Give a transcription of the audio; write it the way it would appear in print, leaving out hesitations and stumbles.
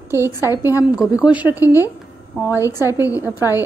कि एक साइड पे हम गोभी गोश्त रखेंगे और एक साइड पे फ्राई।